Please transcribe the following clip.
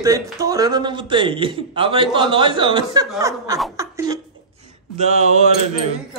Botei torando ou não botei? Abre aí pra nós, ó. Emocionado, mano. Da hora, meu.